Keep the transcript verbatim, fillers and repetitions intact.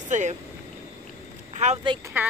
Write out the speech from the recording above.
How they can.